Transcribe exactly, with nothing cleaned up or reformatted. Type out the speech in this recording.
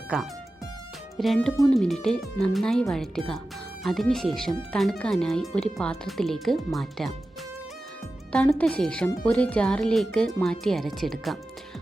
രണ്ട് മൂന്ന് മിനിറ്റ് നന്നായി വഴറ്റുക. അതിനുശേഷം തണുക്കാനായി ഒരു പാത്രത്തിലേക്ക് മാറ്റാം. തണുത്ത ശേഷം ഒരു ജാറിലേക്ക് മാറ്റി അരച്ചെടുക്കാം.